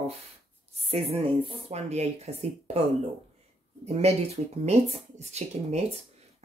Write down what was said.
Of seasonings. One there you can see pollo. They made it with meat. It's chicken meat.